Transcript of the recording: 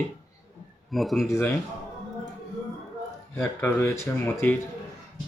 নতুন ডিজাইন। একটা রয়েছে মতির।